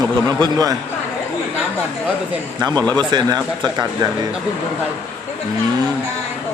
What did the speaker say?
ผสมน้ำผึ้งด้วย น้ำมัน100% น้ำหมด100%นะครับ สกัดอย่างดี น้ำผึ้งคนไทย อืม